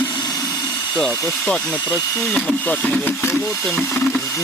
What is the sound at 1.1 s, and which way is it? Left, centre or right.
Speech, left.